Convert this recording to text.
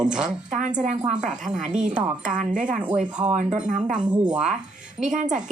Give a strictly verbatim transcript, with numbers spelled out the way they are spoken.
วมทั้ง การแสดงความปรารถนาดีต่อกันด้วยการอวยพรรดน้ำดำหัว มีการจัด